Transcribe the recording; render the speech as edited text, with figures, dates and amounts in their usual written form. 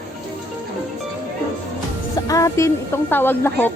Sa atin, itong tawag na.